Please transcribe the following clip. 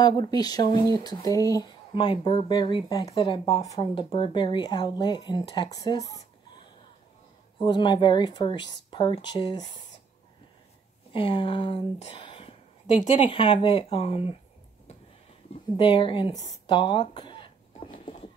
I would be showing you today my Burberry bag that I bought from the Burberry outlet in Texas. It was my very first purchase, and they didn't have it there in stock.